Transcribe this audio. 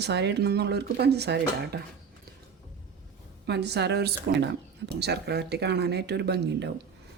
പഞ്ചസാര ഇടണം എന്നുള്ളവർക്ക് പഞ്ചസാര ഇടാം കേട്ടോ. പഞ്ചസാര ഒരു സ്പൂൺ ഇടാം. അപ്പം ശർക്കര വരട്ടി കാണാനായിട്ടൊരു ഭംഗിയുണ്ടാവും.